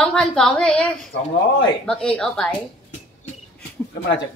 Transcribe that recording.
2,200 ใช่ไหม 200 บักเอกเอาไป แล้วมันอาจจะ